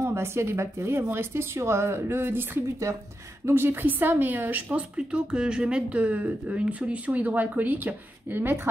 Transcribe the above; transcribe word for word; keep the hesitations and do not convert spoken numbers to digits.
Bah, s'il y a des bactéries, elles vont rester sur euh, le distributeur. Donc j'ai pris ça, mais euh, je pense plutôt que je vais mettre de, de, une solution hydroalcoolique et le mettre.